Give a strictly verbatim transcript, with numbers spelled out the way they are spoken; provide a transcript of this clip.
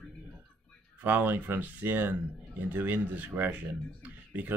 Falling from sin into indiscretion, because